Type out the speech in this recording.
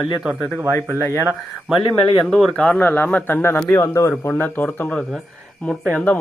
மல்லியை துரத்துறதுக்கு வாய்ப்பு இல்லை. ஏன்னா மல்லி மேலே எந்த ஒரு காரணம் இல்லாமல் தன்னை நம்பி வந்த ஒரு பொண்ணை துரத்துன்றது எந்த.